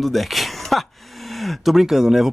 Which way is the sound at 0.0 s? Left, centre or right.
Centre.